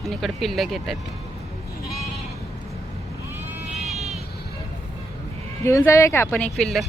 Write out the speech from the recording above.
आणि इकडे पिल्लं घेतात. घेऊन जाऊया का आपण एक पिल्लं?